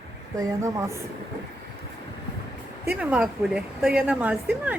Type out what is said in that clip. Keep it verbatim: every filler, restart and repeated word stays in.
Dayanamaz. Değil mi Makbule? Dayanamaz değil mi?